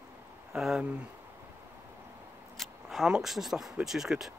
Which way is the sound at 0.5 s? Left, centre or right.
Centre.